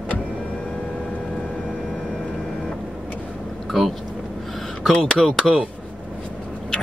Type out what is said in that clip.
Cool. Cool, cool, cool.